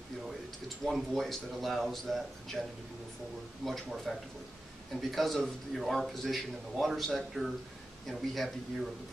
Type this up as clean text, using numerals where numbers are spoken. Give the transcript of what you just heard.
It's one voice that allows that agenda to move forward much more effectively. And because of our position in the water sector, we have the ear of the